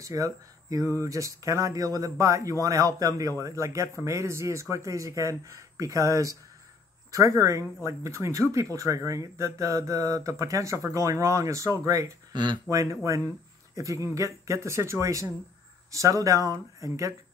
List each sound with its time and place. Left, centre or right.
0.0 s speech: right
12.3 s speech: right
12.6 s speech: right